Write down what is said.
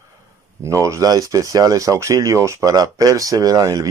Nos da especiales auxilios para perseverar en el